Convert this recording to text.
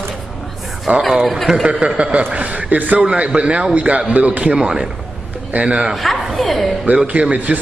Uh-oh. It's so nice, but now we got Lil' Kim on it. And Have you? Lil' Kim, it's just